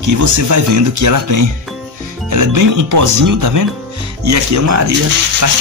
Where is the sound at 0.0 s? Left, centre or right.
Right.